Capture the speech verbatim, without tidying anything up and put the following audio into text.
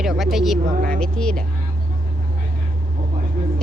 ดอกว่าแต่ยิ้มออกหน้าเวทีน่ะ